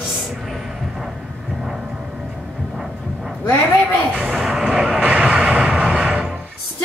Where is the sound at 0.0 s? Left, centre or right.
Centre.